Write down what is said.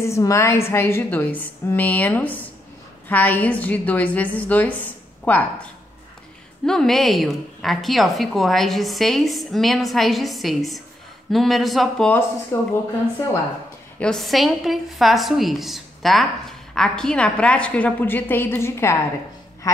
Mais raiz de 2, menos raiz de 2 vezes 2, 4. No meio, aqui ó, ficou raiz de 6 menos raiz de 6. Números opostos que eu vou cancelar. Eu sempre faço isso, tá? Aqui na prática eu já podia ter ido de cara.